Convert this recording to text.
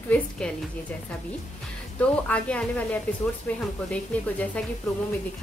Twist कह लीजिए जैसा भी। तो आगे आने वाले एपिसोड्स में हमको देखने को, जैसा कि प्रोमो में दिखा।